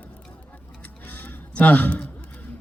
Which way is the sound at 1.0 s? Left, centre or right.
Left.